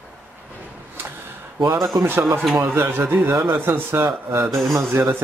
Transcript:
وأراكم إن شاء الله في مواضيع جديدة. لا تنسى دائما زيارة.